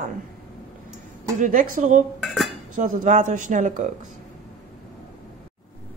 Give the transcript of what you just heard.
Doe de deksel erop, zodat het water sneller kookt.